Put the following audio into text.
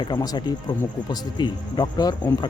कार्यक्रमासाठी प्रमुख उपस्थिती डॉक्टर ओमप्रकाश.